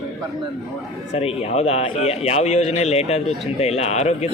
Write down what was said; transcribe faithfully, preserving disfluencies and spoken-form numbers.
ಪೇಪರ್ನಲ್ಲಿ ನೋಡಿ. ಸರಿ, ಯಾವ್ದು ಯಾವ ಯೋಜನೆ ಲೇಟ್ ಆದರೂ ಚಿಂತೆ ಇಲ್ಲ, ಆರೋಗ್ಯದ.